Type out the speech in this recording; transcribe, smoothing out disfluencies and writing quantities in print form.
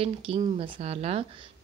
King masala.